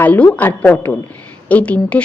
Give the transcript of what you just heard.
আলু আর পটল, এই তিনটে।